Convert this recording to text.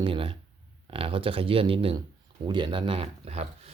เห็นไหม เขาจะขยื่นนิดนึงหูเหรียญด้านหน้านะครับ